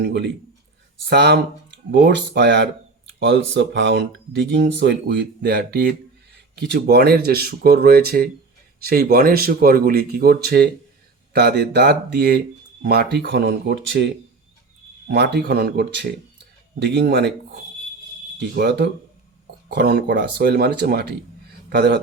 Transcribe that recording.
হরিণগুলি। Some boars were also found digging soil with their teeth. কিছু বনের যে শূকর রয়েছে, সেই বনের শূকরগুলি কী করছে? তাদের দাঁত দিয়ে মাটি খনন করছে, মাটি খনন করছে। ডিগিং মানে কী করা তো? খনন করা। সোয়েল মানে হচ্ছে মাটি। তাদের।